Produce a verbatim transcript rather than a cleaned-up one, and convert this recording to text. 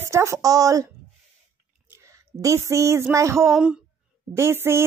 Of all. This is my home. This is.